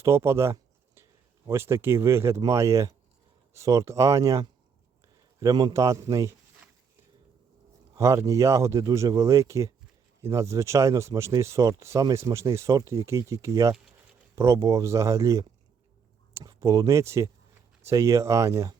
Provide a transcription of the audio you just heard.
Листопада. Ось такий вигляд має сорт Аня ремонтантний. Гарні ягоди, дуже великі і надзвичайно смачний сорт. Самий смачний сорт, який тільки я пробував взагалі в полуниці, це є Аня.